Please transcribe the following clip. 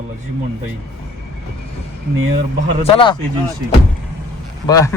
बालाजी मंडई, near Bharat चला. Agency. बर.